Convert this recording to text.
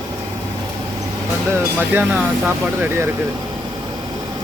வந்து மத்தியானம் சாப்பாடு ரெடியாக இருக்குது.